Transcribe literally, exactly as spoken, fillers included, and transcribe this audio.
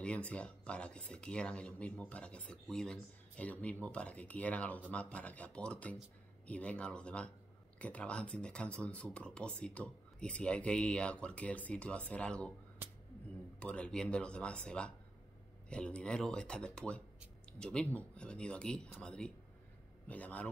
Experiencia para que se quieran ellos mismos, para que se cuiden ellos mismos, para que quieran a los demás, para que aporten y den a los demás, que trabajan sin descanso en su propósito, y si hay que ir a cualquier sitio a hacer algo por el bien de los demás, se va. El dinero está después. Yo mismo he venido aquí, a Madrid, me llamaron.